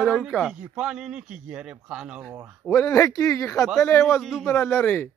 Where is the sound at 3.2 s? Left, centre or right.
Left.